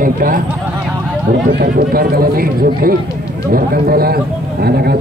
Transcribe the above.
Eka berputar-putar kali ini Zuki biarkan bola ada.